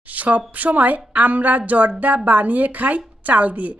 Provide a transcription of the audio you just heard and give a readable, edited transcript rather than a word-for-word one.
সব সময় আমরা জর্দা বানিয়ে খাই চাল দিয়ে।